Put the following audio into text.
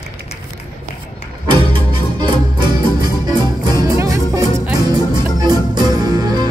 I don't know, it's time.